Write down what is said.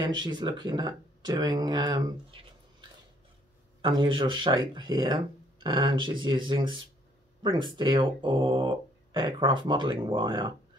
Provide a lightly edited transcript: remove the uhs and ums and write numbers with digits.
And she's looking at doing unusual shape here, and she's using spring steel or aircraft modelling wire.